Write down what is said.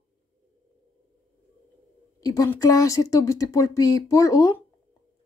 Ibang klase to, beautiful people, oh.